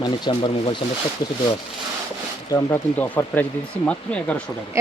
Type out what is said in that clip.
মানি chamber, mobile chamber সব কিছু দেওয়া আছে। এটা আমরা কিন্তু অফার প্রাইস দিয়ে দিচ্ছি মাত্র 1100 টাকা।